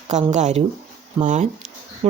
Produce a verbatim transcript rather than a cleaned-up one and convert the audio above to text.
Kangaroo, മാൻ.